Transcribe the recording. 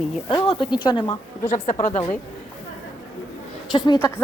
О, тут нічого нема, тут вже все продали. Щось мені так.